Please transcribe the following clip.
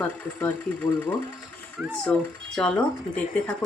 পারতেছো আর কি বলবো। সো চলো দেখতে থাকো।